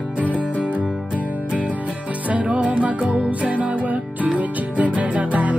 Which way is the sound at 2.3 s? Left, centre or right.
Right.